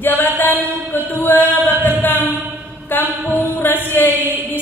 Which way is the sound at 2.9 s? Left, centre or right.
Left.